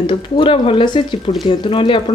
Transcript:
ପୁରା ଭଲସେ ଚିପୁଡ଼ି ଦିଅନ୍ତୁ, ନହେଲେ ଆପଣ।